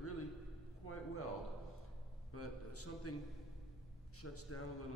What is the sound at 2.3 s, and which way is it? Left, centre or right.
Speech, left.